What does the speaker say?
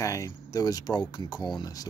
Came, there was broken corners.